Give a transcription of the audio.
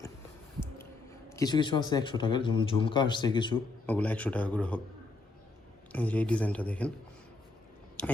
কিছু কিছু আছে 100 টাকার, যেমন ঝুমকা আসছে কিছু, ওগুলো 100 টাকা করে হবে। এই যে এই ডিজাইনটা দেখেন।